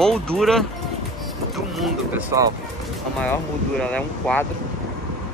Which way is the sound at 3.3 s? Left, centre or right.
Centre.